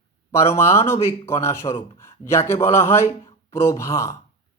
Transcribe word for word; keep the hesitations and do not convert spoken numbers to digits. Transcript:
পারমাণবিক কণাস্বরূপ, যাকে বলা হয় প্রভা।